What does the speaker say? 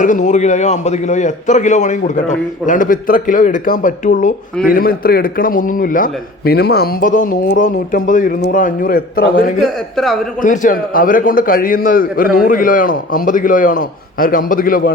അവർക്ക് 100 കിലോയോ 50 കിലോയോ എത്ര കിലോ വേണമെങ്കിലും കൊടുക്കാം കേട്ടോ. അല്ലാണ്ട് ഇപ്പൊ ഇത്ര കിലോ എടുക്കാൻ പറ്റുള്ളൂ, മിനിമം ഇത്ര എടുക്കണം ഒന്നൊന്നുമില്ല. മിനിമം 50-ഓ 100-ഓ 150 200-ഓ 500 എത്ര വേണമെങ്കിലും എത്ര അവരെ കൊണ്ട് തീർച്ചയായിട്ടും അവരെ കൊണ്ട് കഴിയുന്നത്. ഒരു 100 കിലോയാണോ 50 കിലോയാണോ, അവർക്ക് 50 കിലോ.